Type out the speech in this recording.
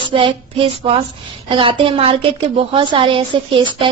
Face wash लगाते हैं। Market के बहुत सारे ऐसे फेस पैक।